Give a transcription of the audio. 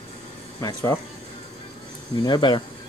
Maxwell, you know better.